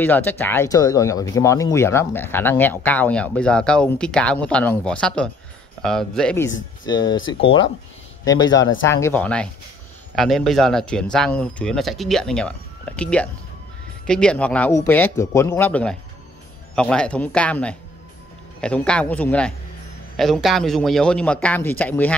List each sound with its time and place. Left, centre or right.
0.0 s speech: centre
6.9 s speech: centre